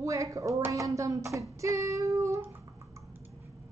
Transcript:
Quick random to do.